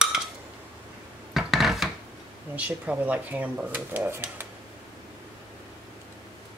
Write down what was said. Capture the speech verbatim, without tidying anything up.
Well, she'd probably like hamburger, but.